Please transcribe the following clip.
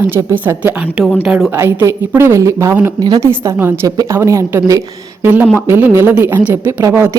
అని చెప్పి సత్య అంటూ ఉంటాడు. అయితే ఇప్పుడే వెళ్ళి బావను నిలదీస్తాను అని చెప్పి అవని అంటుంది. వెళ్ళమ్మ వెళ్ళి నిలది అని చెప్పి ప్రభావతి.